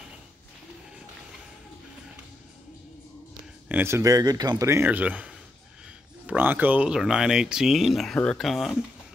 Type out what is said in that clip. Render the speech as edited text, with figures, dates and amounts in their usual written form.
And it's in very good company. There's a Broncos, our 918, a Huracan.